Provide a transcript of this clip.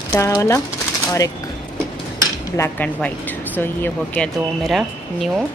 वाला और एक black and white. सो ये हो गया दो मेरा न्यू।